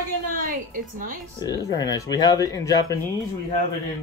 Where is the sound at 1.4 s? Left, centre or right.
Centre.